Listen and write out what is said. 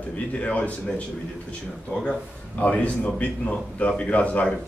Vidjeti, ovdje se neće vidjeti većina toga, ali je iznimno bitno da bi grad Zagreb.